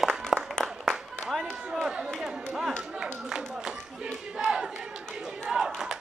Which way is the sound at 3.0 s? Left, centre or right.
Centre.